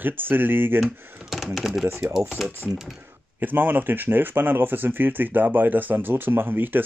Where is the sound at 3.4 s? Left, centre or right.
Right.